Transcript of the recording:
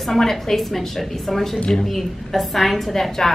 Someone at placement should be. Someone should be assigned to that job.